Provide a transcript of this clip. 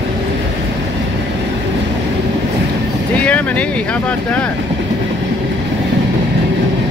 DM&E, how about that?